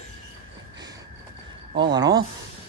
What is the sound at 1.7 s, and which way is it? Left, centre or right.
Speech, centre.